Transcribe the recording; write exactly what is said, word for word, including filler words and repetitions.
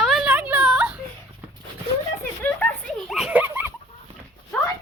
কেমন লাগলো? তুলতাছি তুলতাছি।